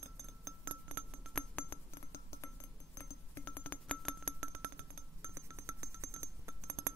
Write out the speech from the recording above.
(no speech)